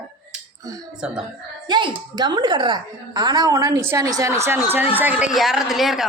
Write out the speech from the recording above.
நிசாந்த் தான். ஏய், கம்முன்னு கட்டுறா. ஆனா ஒன்னா நிஷா நிஷா நிஷா நிஷா நிஷா கிட்ட ஏறதுலேயே இருக்கா.